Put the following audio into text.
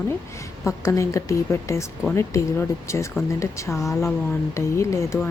పక్కన ఇంకా టీ పెట్టేసుకొని టీలో డిప్ చేసుకొని తింటే చాలా బాగుంటాయి. లేదు.